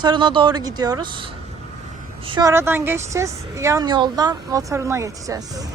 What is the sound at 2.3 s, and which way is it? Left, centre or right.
A woman's voice, centre.